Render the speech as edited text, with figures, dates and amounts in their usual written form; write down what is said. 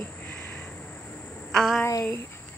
I